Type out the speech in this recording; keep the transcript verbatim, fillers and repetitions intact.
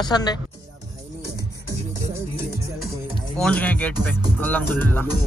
पसंद है। पहुंच गए गेट पे अल्हम्दुलिल्लाह।